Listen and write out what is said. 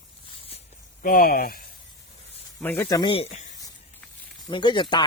ก็ มันก็จะตาย